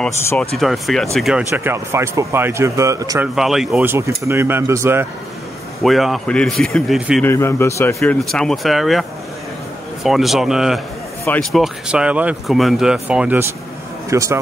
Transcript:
Society. Don't forget to go and check out the Facebook page of the Trent Valley. Always looking for new members there. We need a few new members. So if you're in the Tamworth area, find us on Facebook, say hello, come and find us just